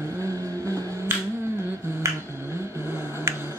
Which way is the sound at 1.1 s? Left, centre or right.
Right.